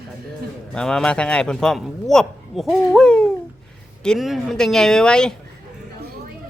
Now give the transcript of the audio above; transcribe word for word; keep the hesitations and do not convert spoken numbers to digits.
มามามาทางไอ้ายเพิ่นพร้อมวบโอ้โห กินมันจะใหญ่ไวๆ.